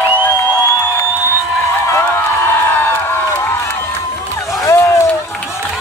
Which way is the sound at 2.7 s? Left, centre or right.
Left.